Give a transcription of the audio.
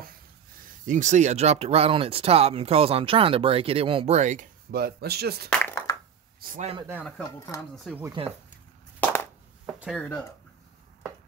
You can see I dropped it right on its top, and because I'm trying to break it, it won't break. But let's just slam it down a couple times and see if we can tear it up.